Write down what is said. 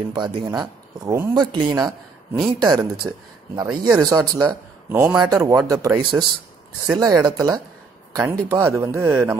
பார்த்தீங்கன்னா ரொம்ப க்ளீனாக நீட்டாக இருந்துச்சு. நிறைய ரிசார்ட்ஸில் no matter what the prices, சில இடத்துல கண்டிப்பாக அது வந்து நம்ம.